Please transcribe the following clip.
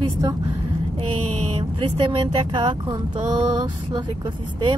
Visto, tristemente acaba con todos los ecosistemas.